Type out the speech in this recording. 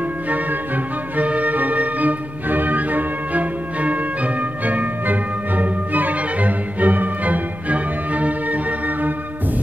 (no speech)